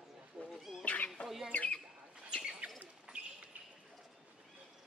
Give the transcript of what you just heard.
អូយ។